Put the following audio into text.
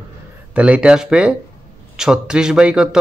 তাহলে এটা আসবে 36 বাই কত?